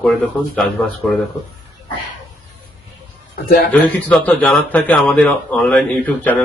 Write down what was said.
করে দেখুন, চাষবাস করে দেখুন। আচ্ছা, যদি কিছু তথ্য জানার থাকে আমাদের online YouTube channel.